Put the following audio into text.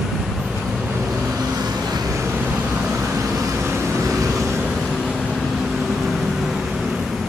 (no speech)